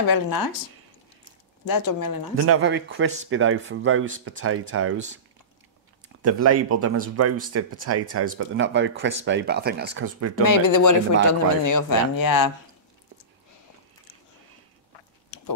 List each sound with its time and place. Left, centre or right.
0.1 s speech: left
1.7 s speech: left
2.3 s speech: right
6.2 s speech: right
10.4 s speech: left